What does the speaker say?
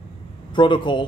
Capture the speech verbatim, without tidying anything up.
protocol.